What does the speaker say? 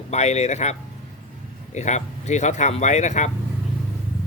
ใบเลยนะครับ นี่ครับที่เขาทำไว้นะครับ